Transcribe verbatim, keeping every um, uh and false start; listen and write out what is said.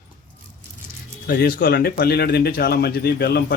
ఇలా చేసుకోవాలండి. పల్లి లడ్డు తింటే చాలా మంచిది. బెల్లం.